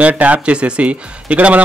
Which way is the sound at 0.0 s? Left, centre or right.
Right.